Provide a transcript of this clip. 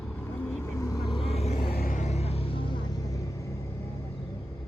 วันนี้เป็นวันแรกนะคะที่เราจะเข้าลานพาเหรดนะคะแม่วันนี้